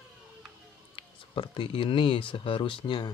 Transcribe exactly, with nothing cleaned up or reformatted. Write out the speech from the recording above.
Seperti ini seharusnya.